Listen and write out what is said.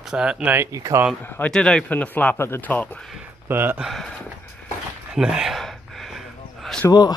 No, you can't. I did open the flap at the top, but no. So what?